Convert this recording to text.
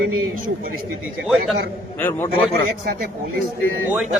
શું પરિસ્થિતિ છે? ખરેખર એક સાથે પોલીસને કોઈ.